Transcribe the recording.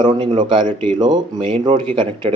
Surrounding లొకాలిటీలో main రోడ్కి connected.